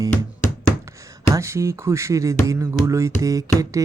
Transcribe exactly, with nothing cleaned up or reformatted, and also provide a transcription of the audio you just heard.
হাসি খুশির দিনগুলোইতে কেটে।